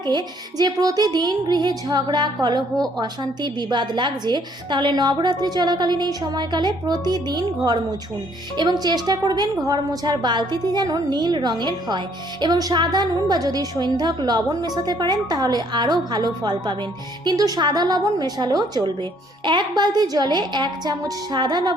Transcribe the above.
যে প্রতিদিন গৃহে ঝগড়া, কলহ, অশান্তি, বিবাদ লাগছে, তাহলে নবরাত্রি চলাকালীন এই সময়কালে প্রতিদিন ঘর মুছুন এবং চেষ্টা করবেন ঘর মোছার বালতিটি যেন নীল রঙের হয় এবং সাদা নুন বা যদি সৈন্ধক লবণ মেশাতে পারেন তাহলে আরও ভালো ফল পাবেন, কিন্তু সাদা লবণ মেশালেও চলবে। এক বালতি জলে এক চামচ সাদা লবণ।